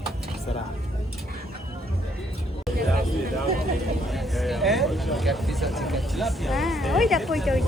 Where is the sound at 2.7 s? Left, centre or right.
Right.